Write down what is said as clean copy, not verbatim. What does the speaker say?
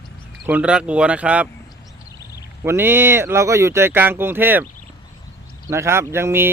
คนรักวัวนะครับ วันนี้เราก็อยู่ใจกลางกรุงเทพ นะครับ ยังมี